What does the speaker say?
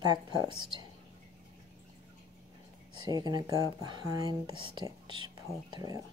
Back post. So you're going to go behind the stitch, pull through.